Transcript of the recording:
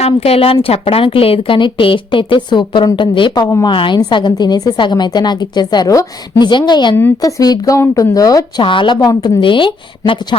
జామకాయలు అని చెప్పడానికి లేదు, కానీ టేస్ట్ అయితే సూపర్ ఉంటుంది. పాపం మా ఆయన సగం తినేసి సగం అయితే నాకు ఇచ్చేసారు. నిజంగా ఎంత స్వీట్గా ఉంటుందో, చాలా బాగుంటుంది. నాకు.